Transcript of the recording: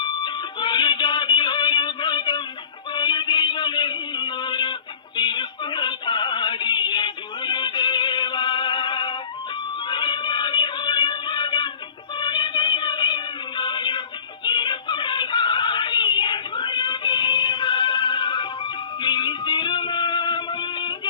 ഒരു ജാതി ഒരു മതം ഒരു ദൈവമെന്നൊരു തിരുക്കുറൽ പാടിയ ഗുരുദേവാ. നിൻ തിരുനാമം.